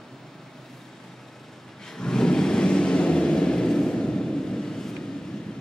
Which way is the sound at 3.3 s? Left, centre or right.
Left.